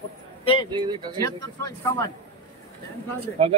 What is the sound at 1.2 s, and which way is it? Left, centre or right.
Speech, centre.